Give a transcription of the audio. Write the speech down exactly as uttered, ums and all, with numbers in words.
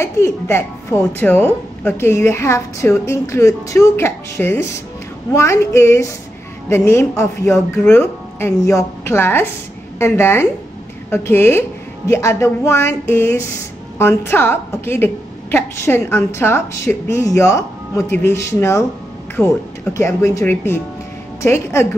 Edit that photo, okay, you have to include two captions. One is the name of your group and your class, and then, okay, the other one is on top, okay, the caption on top should be your motivational quote. Okay, I'm going to repeat. Take a